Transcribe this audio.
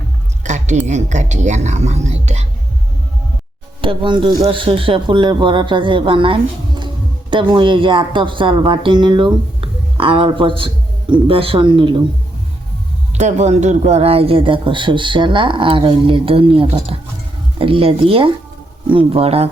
কাটি নেন, কাটিয়া নামাং এটা। তো বন্ধুগণ, সরষে ফুলের বড়াটা যে বানাই, তো মুই এই যে আতপ চাল বাটি নিলুম আর অল্প বেসন নিলুম। তো বন্ধুর গড়ায় যে দেখো সরষেলা আর হইলে ধনিয়া পাতা এগুলা দিয়ে মুই বড়া।